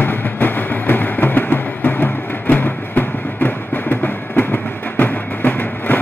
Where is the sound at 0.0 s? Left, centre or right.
Left.